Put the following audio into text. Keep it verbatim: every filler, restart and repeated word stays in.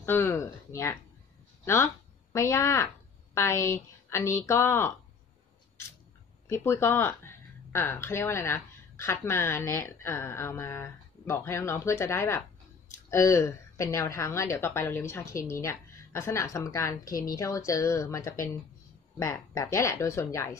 เออเนี้ย เนาะไม่ยากไปอันนี้ก็ พี่ปุ้ยก็ อ่าเขาเรียกว่าอะไรนะ คัดมาแนะอ่าเอามาบอกให้น้องๆเพื่อจะได้แบบ เออ เป็นแนวทางว่าเดี๋ยวต่อไปเราเรียนวิชาเคมีเนี่ย ลักษณะสมการเคมีที่เราเจอ มันจะเป็น แบบแบบนี้แหละ โดยส่วนใหญ่